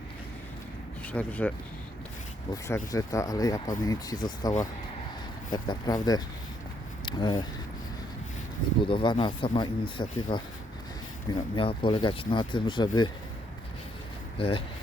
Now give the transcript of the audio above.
Bo wszakże ta Aleja Pamięci została tak naprawdę zbudowana, sama inicjatywa miała polegać na tym, żeby